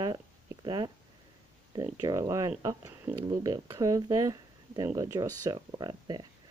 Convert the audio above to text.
Like that. Then draw a line up, a little bit of curve there. Then I'm going to draw a circle right there.